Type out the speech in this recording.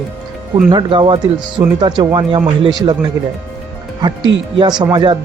कुन्हट गावातील सुनीता चव्हाण या महिलेशी लग्न केले आहे. हट्टी या समाजात.